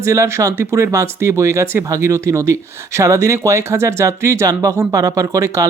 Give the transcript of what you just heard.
জেলার শান্তিপুরের মাঝ দিয়ে বয়ে গেছে ভাগীরথী নদী। সারাদিনে কয়েক হাজার যাত্রী যানবাহন পারাপার করে। কাল।